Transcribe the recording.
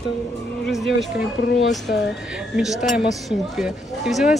Уже с девочками просто мечтаем о супе. И взяла.